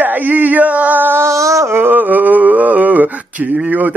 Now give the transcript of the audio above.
太陽、君を。